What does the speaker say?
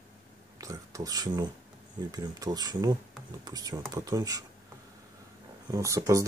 Так, толщину. Выберем толщину, допустим, вот потоньше. Ну, с опозданием.